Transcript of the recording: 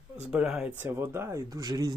Зберігається вода і дуже різні.